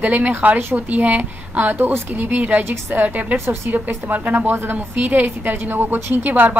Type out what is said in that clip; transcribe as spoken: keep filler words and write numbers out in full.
गले में खारिश होती है तो उसके लिए भी राइजिक्स टैबलेट्स और सिरप का इस्तेमाल करना बहुत ज़्यादा मुफीद है। इसी तरह जिन लोगों को छींके बार।